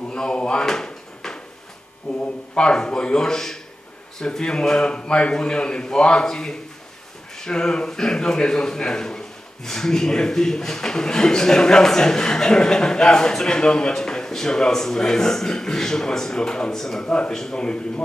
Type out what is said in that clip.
Un nou an cu pași voioși, să fim mai buni unii cu alții și Dumnezeu să ne ajute. Și eu vreau să... Da, mulțumim, domnul Bacite. Și eu vreau să urez și Consiliul Local sănătate și domnului primar.